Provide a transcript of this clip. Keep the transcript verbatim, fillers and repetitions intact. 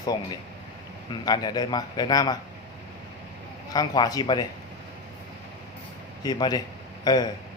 ส่งดิ อืมอันเนี้ยเดินมา เดินหน้ามา ข้างขวาถีบมาดิ ถีบมาดิ เออ